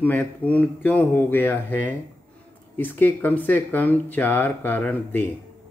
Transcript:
महत्वपूर्ण क्यों हो गया है? इसके कम से कम 4 कारण दें।